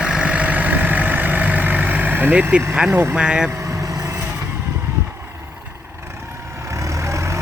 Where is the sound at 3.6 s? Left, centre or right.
Right.